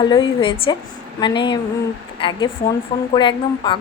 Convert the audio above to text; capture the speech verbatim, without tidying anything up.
ভালোই হয়েছে। মানে আগে ফোন ফোন করে একদম।